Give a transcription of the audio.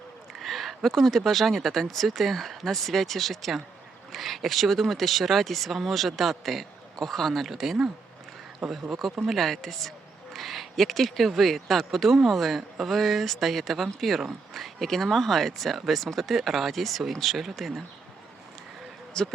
Виконуйте бажання та танцюйте на святі життя. Якщо ви думаєте, що радість вам може дати кохана людина, ви глибоко помиляєтесь. Як тільки ви так подумали, ви стаєте вампіром, який намагається висмоктати радість у іншої людини.